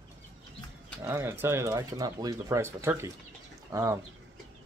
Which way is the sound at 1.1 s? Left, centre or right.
Centre.